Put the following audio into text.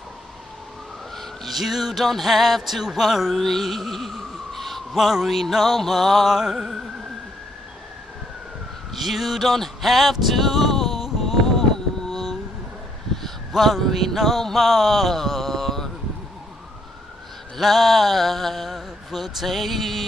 You don't have to worry, worry no more. You don't have to worry no more. Love will take.